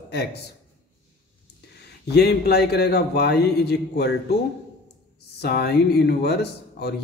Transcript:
x। ये इंप्लाई करेगा y is equal to sine inverse और।